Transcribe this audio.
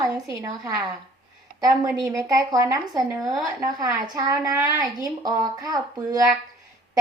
จั่งซี้เนาะค่ะ แต่มื้อนี้แม่ไก่ขอนำเสนอเนาะค่ะ ชาวนายิ้มออกข้าวเปลือก